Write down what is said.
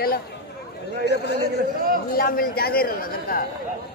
ಇಲ್ಲ, ಆಮೇಲೆ ಜಾಗ ಇರಲ್ಲ ಅದಕ್ಕ.